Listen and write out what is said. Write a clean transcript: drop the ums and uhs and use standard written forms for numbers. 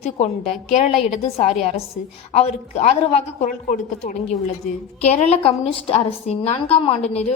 கொண்ட கேரள இடதுசாரி அரசு அவருக்கு ஆதரவாக குரல் கொடுக்க தொடங்கியுள்ளது. கேரள கம்யூனிஸ்ட் அரசின் 4ஆம் ஆண்டு நிறைவு.